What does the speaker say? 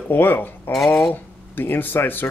Oil all the inside surface.